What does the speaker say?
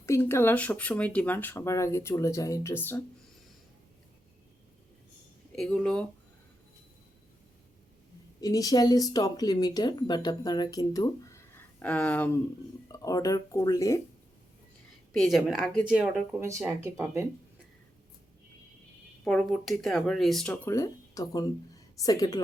Pink colour সবসময় demand, সবার আগে চলে যায় এই ড্রেসটা। এগুলো initially stock limited, but আপনারা কিন্তু অর্ডার করলে পেয়ে যাবেন। আগে যে অর্ডার করবেন সে আগে পাবেন, পরবর্তীতে আবার রিস্টক হলে তখন সেকেন্ড।